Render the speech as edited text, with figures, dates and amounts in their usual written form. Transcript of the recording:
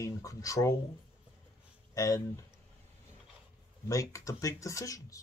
Control and make the big decisions.